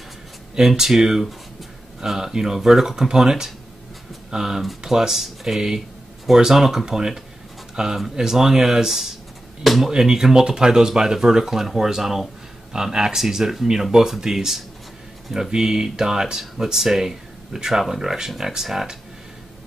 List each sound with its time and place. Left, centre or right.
0.6 s speech: centre
9.8 s speech: centre